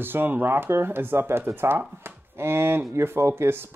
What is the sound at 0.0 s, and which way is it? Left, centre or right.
Speech, right.